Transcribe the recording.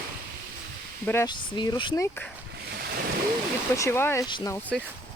Береш свій рушник і відпочиваєш на оцих.